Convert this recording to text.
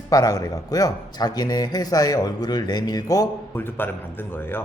바라 그래갖고요. 자기네 회사의 얼굴을 내밀고 골드바를 만든 거예요.